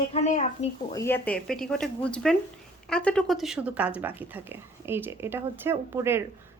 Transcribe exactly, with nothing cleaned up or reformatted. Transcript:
এখানে আপনি ইয়েতে পেটিকোটে গুজবেন, এতটুকুতে শুধু কাজ বাকি থাকে। এই যে এটা হচ্ছে উপরের।